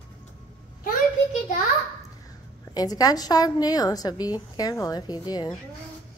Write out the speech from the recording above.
Can I pick it up? It's got sharp nails, so be careful if you do.